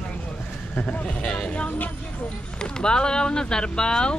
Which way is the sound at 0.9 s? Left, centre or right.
Left.